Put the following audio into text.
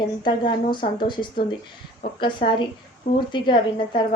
ఎంతగానో సంతోషిస్తుంది. ఒక్కసారి పూర్తిగా విన్న తర్వాత.